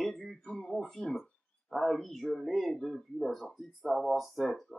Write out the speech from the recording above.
Et du tout nouveau film. Ah oui, je l'ai depuis la sortie de Star Wars 7.